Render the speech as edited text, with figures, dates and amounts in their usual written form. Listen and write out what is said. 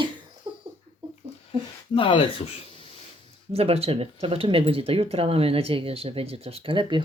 No ale cóż. Zobaczymy. Zobaczymy, jak będzie to jutro. Mamy nadzieję, że będzie troszkę lepiej.